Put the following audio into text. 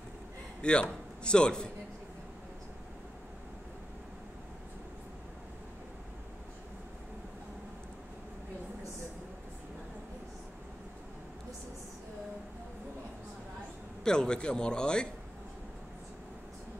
يلا سولفي. This is pelvic MRI. Pelvic MRI.